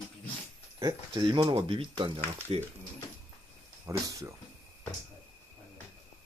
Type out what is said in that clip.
え、じゃあ今のはビビったんじゃなくて、あれっすよ。